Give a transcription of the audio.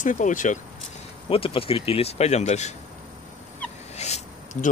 Паучок. Вот и подкрепились. Пойдем дальше.